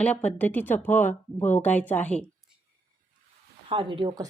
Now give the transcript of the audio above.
पद्धतीचं फळ भोगायचं आहे. हा व्हिडिओ कसा